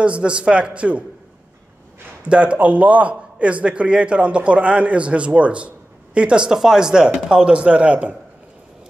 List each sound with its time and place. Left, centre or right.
0.0 s a man's voice: centre
2.2 s a man's voice: centre